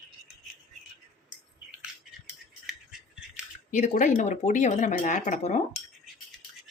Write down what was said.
இது கூட இன்னும் ஒரு பொடியை வந்து நம்ம இதில் ஆட் பண்ண போகிறோம்.